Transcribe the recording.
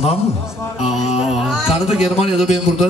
Mı? Aa, karı da Germanya'da, ben burada.